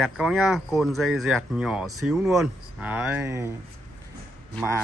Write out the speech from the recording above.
Các bác nhá, côn dây dẹt nhỏ xíu luôn. Đấy. Mã.